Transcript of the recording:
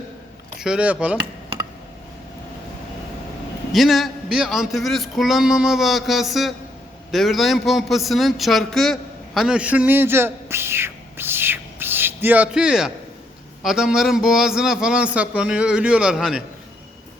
Şöyle yapalım. Yine bir antivirüs kullanmama vakası, devirdayım pompasının çarkı hani şu ninja diye atıyor ya, adamların boğazına falan saplanıyor, ölüyorlar hani.